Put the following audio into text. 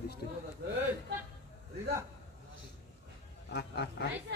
আহ আহ আহ।